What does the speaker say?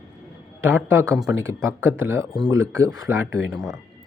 Tata கம்பெனிக்கு பக்கத்தில் உங்களுக்கு ஃப்ளாட் வேணுமா?